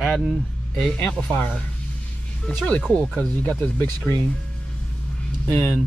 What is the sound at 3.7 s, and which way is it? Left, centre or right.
Speech, left.